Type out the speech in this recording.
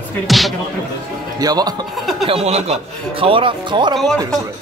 机にこんだけ乗ってる。やば。いや、もうなんか瓦持ってる、それ。